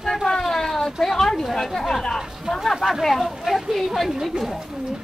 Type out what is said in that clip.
这个这要29了，这二，我8块，这给一块你们9块。